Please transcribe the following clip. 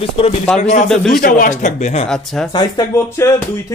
Piece করে blister করা আছে, দুইটা ওয়াশ থাকবে। হ্যাঁ, আচ্ছা, সাইজ থাকবে হচ্ছে 2।